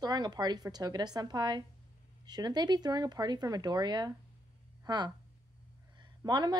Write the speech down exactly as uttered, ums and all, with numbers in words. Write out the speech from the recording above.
Throwing a party for Togata-senpai? Shouldn't they be throwing a party for Midoriya? Huh. Monoma.